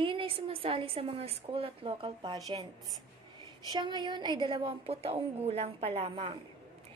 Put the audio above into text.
Ay sumasali sa mga school at local pageants. Siya ngayon ay 20 taong gulang pa lamang.